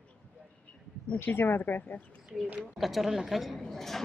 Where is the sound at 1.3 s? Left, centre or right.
Left.